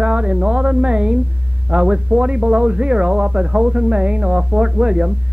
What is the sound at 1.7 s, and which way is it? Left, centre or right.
A man's voice, right.